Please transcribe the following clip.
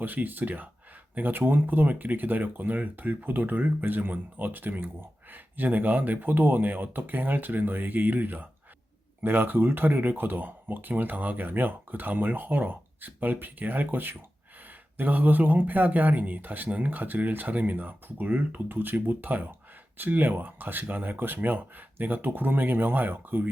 것이 있으랴. 내가 좋은 포도 맺기를 기다렸거늘 들포도를 맺음은 어찌됨인고. 이제 내가 내 포도원에 어떻게 행할지를 너희에게 이르리라. 내가 그 울타리를 걷어 먹힘을 당하게 하며 그 담을 헐어 짓밟히게 할 것이요. 내가 그것을 황폐하게 하리니 다시는 가지를 자름이나 북을 돋우지 못하여 찔레와 가시가 날 것이며 내가 또 구름에게 명하여 그